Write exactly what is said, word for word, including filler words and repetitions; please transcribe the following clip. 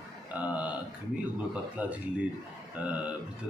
কৃমি, ওগুলো পাতলা ঝিল্লির ভিতরে।